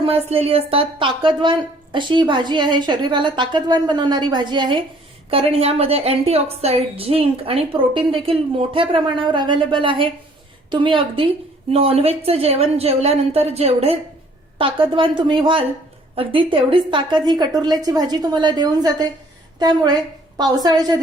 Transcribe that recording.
असलेली असतात. ताकदवान अशी ही भाजी आहे, शरीराला ताकदवान बनवणारी भाजी आहे, कारण ह्यामध्ये अँटीऑक्साइड, झिंक आणि प्रोटीन देखील मोठ्या प्रमाणावर अवेलेबल आहे. तुम्ही अगदी नॉनव्हेजचं जेवण जेवल्यानंतर जेवढे ताकदवान तुम्ही व्हाल, अगदी तेवढीच ताकद ही कटुरल्याची भाजी तुम्हाला देऊन जाते. त्यामुळे पावसाळ्याच्या